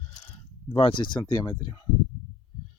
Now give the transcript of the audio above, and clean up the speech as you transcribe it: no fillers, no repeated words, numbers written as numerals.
20 сантиметрів.